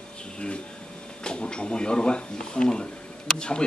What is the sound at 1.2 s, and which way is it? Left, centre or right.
Speech, left.